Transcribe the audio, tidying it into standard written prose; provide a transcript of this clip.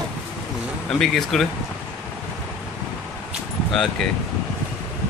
தம்பி கிஸ் கொடு. ஓகே.